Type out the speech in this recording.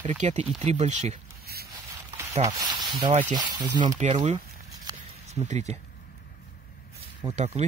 Ракеты и три больших. Так, давайте возьмем первую. Смотрите. Вот так.